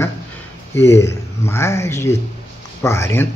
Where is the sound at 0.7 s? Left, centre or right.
Centre.